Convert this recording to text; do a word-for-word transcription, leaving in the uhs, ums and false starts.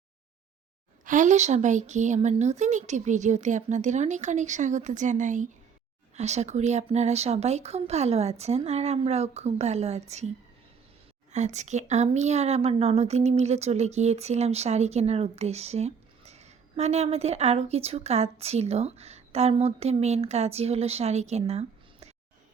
Hello সবাইকে, আমার নতুন একটি ভিডিওতে আপনাদের অনেক অনেক স্বাগত জানাই। আশা করি আপনারা সবাই খুব ভালো আছেন আর আমরাও খুব ভালো আছি। আজকে আমি আর আমার ননদিনী মিলে চলে গিয়েছিলাম শাড়ি কেনার উদ্দেশ্যে। মানে আমাদের আরও কিছু কাজ ছিল, তার মধ্যে মেন কাজই হলো শাড়ি কেনা।